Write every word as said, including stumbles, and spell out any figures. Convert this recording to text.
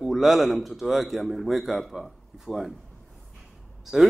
Kulala na mtoto wake amemweka hapa kifuani. Sasa.